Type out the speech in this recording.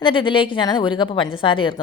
എന്നിട്ട് ഇതിലേക്ക് ഞാൻ 1 കപ്പ് പഞ്ചസാര ചേർക്കുന്നു.